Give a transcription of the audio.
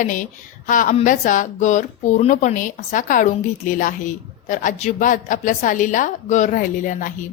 हा आंब्याचा गर पूर्णपणे असा काढून घेतलेला आहे. तर अजिबात आपल्या सालीला गर राहिलेला नाही.